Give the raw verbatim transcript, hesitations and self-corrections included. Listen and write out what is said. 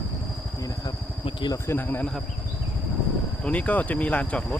นี่นะครับ เมื่อกี้เราขึ้นทางนั้นนะครับ ตรงนี้ก็จะมีลานจอดรถ